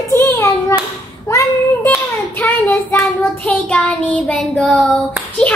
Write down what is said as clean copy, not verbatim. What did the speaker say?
Tea and rum. One day when the time is done, we'll take on even go. She